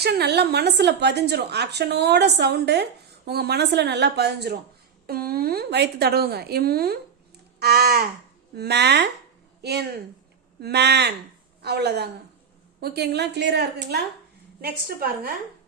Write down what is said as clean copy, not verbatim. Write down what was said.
Action நல்லா மனசுல பதிஞ்சிரும். ஆக்ஷனோட sound உங்க மனசுல நல்லா பதிஞ்சிரும். வயிற்று தடவுங்க. இம் அ ம இன் மேன். அவ்வளோதாங்க. ஓகேங்களா? கிளியரா இருக்குங்களா? நெக்ஸ்ட் பாருங்க.